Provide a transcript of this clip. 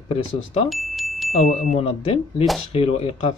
بريسوستا أو منظم لتشغيل وإيقاف.